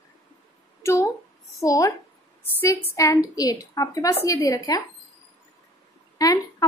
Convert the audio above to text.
2, 4, 6 and 8 आपके पास ये दे रखा है। एंड।